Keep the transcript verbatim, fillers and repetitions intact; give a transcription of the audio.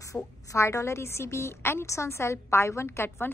five dollar E C B and it's on sale, buy one get one.